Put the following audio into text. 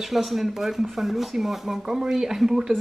Schloss in den Wolken von Lucy Maud Montgomery, ein Buch, das